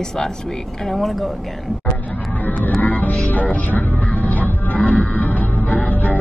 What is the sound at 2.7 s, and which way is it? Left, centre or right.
Music, left.